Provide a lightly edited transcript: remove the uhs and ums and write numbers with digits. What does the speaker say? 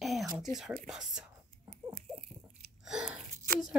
Ow, just hurt myself. Just hurt.